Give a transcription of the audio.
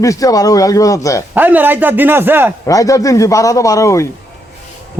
20 টাকা ভাড়া হই আলগি বাজারতে। এই মে রাইতার দিন আছে। রাইতের দিন কি ভাড়া তো ভাড়া হই।